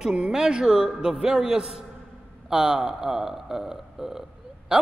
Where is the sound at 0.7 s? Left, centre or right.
Centre.